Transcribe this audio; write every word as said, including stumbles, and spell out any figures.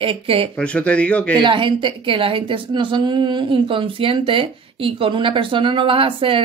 Es que Por eso te digo que... que la gente, que la gente no son inconscientes y con una persona no vas a hacer.